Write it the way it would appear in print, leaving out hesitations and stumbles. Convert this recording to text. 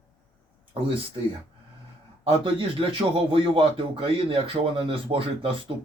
Листи. А тоді ж для чого воювати Україні, якщо вона не зможе наступити?